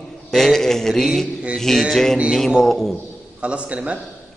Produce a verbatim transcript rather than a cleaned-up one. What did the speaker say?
اي اهري هيجين نيمو أو. خلاص كلمات.